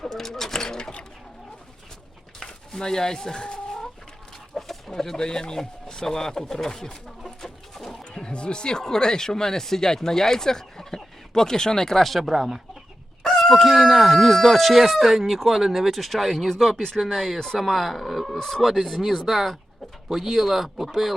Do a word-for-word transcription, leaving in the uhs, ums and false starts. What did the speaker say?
На яйцях. Теж даємо їм салату трохи. З усіх курей, що в мене сидять на яйцях, поки що найкраща брама. Спокійна, гніздо чисте, ніколи не вичищаю гніздо після неї, сама е, сходить з гнізда, поїла, попила.